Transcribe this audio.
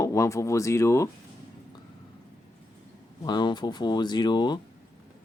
1440 1440။